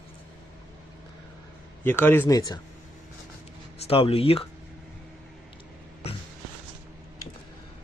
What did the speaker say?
Яка різниця? Ставлю їх.